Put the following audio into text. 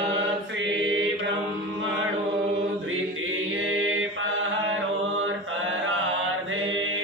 श्रीब्रह्मणो द्वितीये पहरोत्तरार्धे।